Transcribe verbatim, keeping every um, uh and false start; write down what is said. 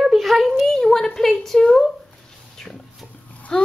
Behind me, you wanna play too? Huh?